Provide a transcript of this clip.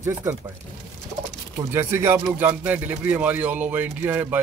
Purchase कर पाएँ। तो जैसे कि आप लोग जानते हैं, डिलीवरी हमारी ऑल ओवर इंडिया है। बाय।